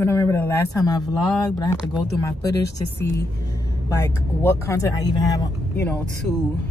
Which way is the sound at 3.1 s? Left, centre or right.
Centre.